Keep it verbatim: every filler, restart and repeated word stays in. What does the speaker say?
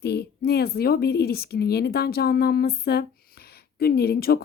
Ne yazıyor? Bir ilişkinin yeniden canlanması, günlerin çok